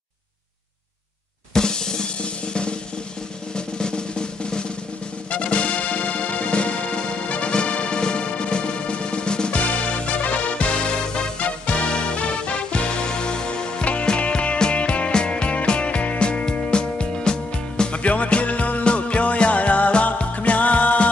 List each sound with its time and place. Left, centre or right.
1.5 s drum kit: centre
3.5 s drum: left
5.3 s music: left
9.6 s music: left
18.0 s music: left